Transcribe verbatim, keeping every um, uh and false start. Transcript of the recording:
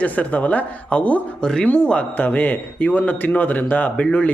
ಇರ್ತಾವಲ್ಲ, ಅವು ರಿಮೂವ್ ಆಗ್ತವೆ ಇವನ್ನು ತಿನ್ನೋದ್ರಿಂದ, ಬೆಳ್ಳುಳ್ಳಿ.